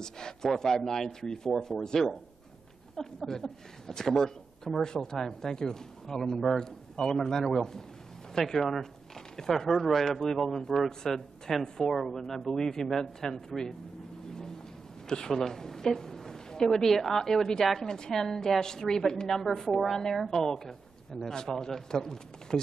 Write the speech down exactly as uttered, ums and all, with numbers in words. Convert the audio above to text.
Four five nine three four four zero. Good. That's a commercial. Commercial time. Thank you, Alderman Berg. Alderman Vanderweel. Thank you, Your Honor. If I heard right, I believe Alderman Berg said ten four when I believe he meant ten three. Just for the... It, it would be, uh, it would be document ten dash three, but number four on there. Oh, okay. And that's I apologize. Tell- Please.